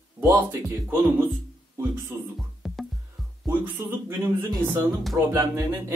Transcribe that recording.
Bu haftaki konumuz uykusuzluk. Uykusuzluk günümüzün insanının problemlerinin